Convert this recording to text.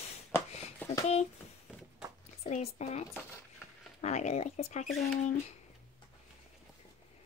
Okay, so there's that. Wow, I really like this packaging.